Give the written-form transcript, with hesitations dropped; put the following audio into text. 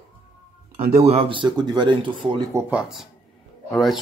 And then we have the circle divided into four equal parts. All right.